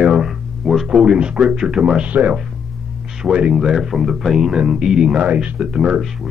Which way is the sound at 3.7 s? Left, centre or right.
Centre.